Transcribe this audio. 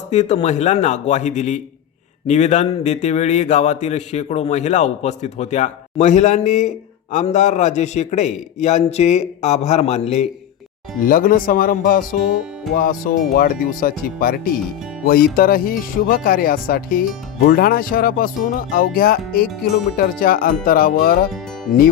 उपस्थित महिलांना ग्वाही दिली. निवेदन देतेवेळी गावातील शेकडो महिला उपस्थित होत्या. महिलांनी आमदार राजेश एकडे यांचे आभार मानले. लग्न समारंभ असो वा असो वाढदिवसाची पार्टी व इतरही शुभ कार्यासाठी बुलढाणा शहरापासून अवघ्या 1 किलोमीटरच्या अंतरावर.